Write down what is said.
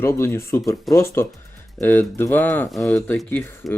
Зроблені супер просто. Два таких.